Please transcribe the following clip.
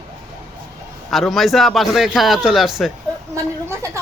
আর রুমাইসা বাসা থেকে খায়া চলে আসছে। মানে রুমাইসা।